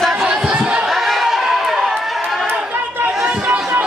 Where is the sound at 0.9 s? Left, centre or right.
Centre.